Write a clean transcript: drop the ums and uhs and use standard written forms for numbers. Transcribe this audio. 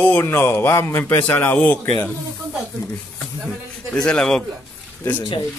Uno, vamos a empezar la búsqueda. Esa es la boca.